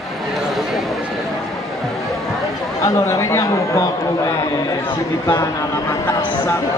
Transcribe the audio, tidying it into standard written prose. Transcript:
Allora, vediamo un po' come si dipana la matassa.